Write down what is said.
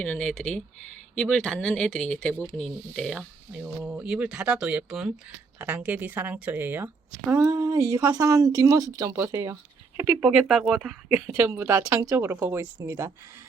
애들이 입을 닫는 애들이 대부분인데요. 요 입을 닫아도 예쁜 바람개비 사랑초예요. 아, 이 화사한 뒷모습 좀 보세요. 햇빛 보겠다고 다 전부 다 창 쪽으로 보고 있습니다.